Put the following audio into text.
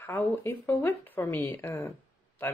How April went for me.